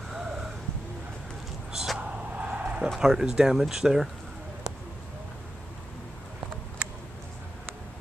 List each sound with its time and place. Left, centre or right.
0.1 s crow: centre
1.7 s a sound: centre
2.0 s vehicle: right
3.0 s speech: centre